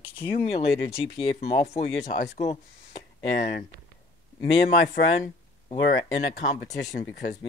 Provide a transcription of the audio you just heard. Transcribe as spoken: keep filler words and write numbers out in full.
Accumulated G P A from all four years of high school, and me and my friend were in a competition because me